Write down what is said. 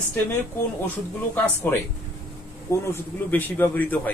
সিস্টেমে কোন ওষুধগুলো কাজ করে, কোন ওষুধগুলো বেশি ব্যবহৃত হয়?